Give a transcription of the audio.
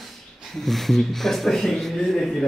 कस्तो।